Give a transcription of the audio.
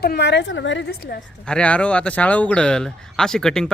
पण मारायचं ना, भारी दिसले असतं. अरे आरो, आता शाळा उघडल, अशी कटिंग.